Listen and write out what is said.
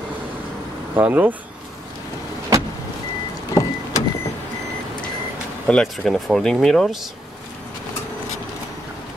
Sunroof, electric and folding mirrors.